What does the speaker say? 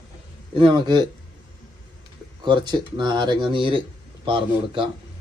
ഇനി നമുക്ക് കുറച്ച് നാരങ്ങ നീര് പാർന്നു കൊടുക്കാം.